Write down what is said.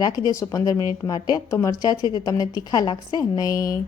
રાખી દેશું 15 મિનિટ માટે, તો મરચાં છે તે તમને તીખા લાગશે નહીં.